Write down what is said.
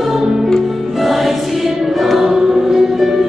Ngài chiến thắng.